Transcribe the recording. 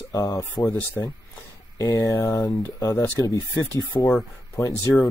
for this thing. And that's going to be 54.09.